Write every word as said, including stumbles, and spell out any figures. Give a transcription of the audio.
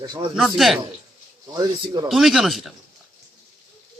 Not that. তুমি কেন সেটা বলবা?